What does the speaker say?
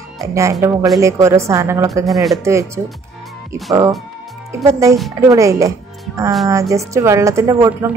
പിന്നെ അതിന്റെ മുകളിലേക്ക് ഓരോ സാധനങ്ങളൊക്കെ ഇങ്ങനെ എടുത്ത് വെച്ചു. ഇപ്പോൾ എന്തായി, അടിപൊളിയായില്ലേ? ജസ്റ്റ് വെള്ളത്തിന്റെ ബോട്ടിലും.